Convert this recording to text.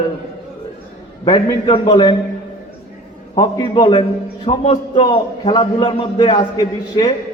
Badminton বলেন, hockey বলেন, সমস্ত খেলাধুলার মধ্যে আজকে বিশ্বে।